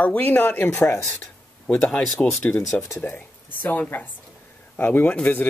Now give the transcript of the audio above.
Are we not impressed with the high school students of today? So impressed. We went and visited.